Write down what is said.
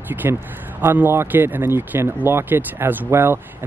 You can unlock it and then you can lock it as well. And